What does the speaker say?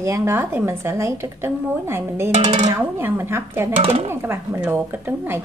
Thời gian đó thì mình sẽ lấy trứng muối này mình đi nấu nha, mình hấp cho nó chín nha các bạn. Mình luộc cái trứng này.